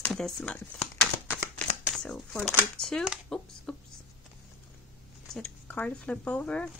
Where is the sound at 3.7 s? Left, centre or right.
Centre.